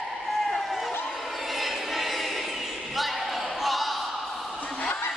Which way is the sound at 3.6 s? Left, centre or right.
Centre.